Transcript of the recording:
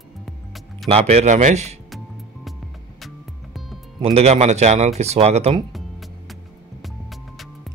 నా పేరు రమేష్. ముందుగా మన ఛానల్కి స్వాగతం.